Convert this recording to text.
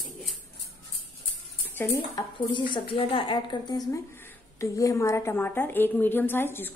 चलिए अब थोड़ी सी सब्जियां ऐड करते हैं इसमें। तो ये हमारा टमाटर एक मीडियम साइज, जिसको